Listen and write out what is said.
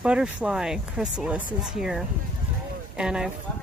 Butterfly chrysalis is here, and I've